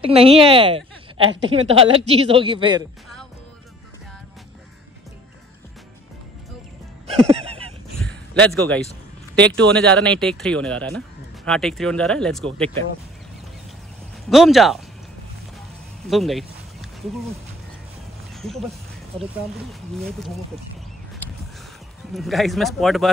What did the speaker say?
नहीं है, एक्टिंग में तो अलग चीज होगी फिर। हाँ वो सब तो प्यार मोहब्बत ठीक है। Okay. Let's go guys, take 2 होने जा रहा है, नहीं टेक 3 होने जा रहा है ना? हाँ टेक 3 होने जा रहा है। Let's go, देखते हैं। घूम जाओ, घूम गई। रुको, रुको, रुको बस, अब एक काम करो, यहीं पे घूमो फिर। गाइस मैं स्पॉट।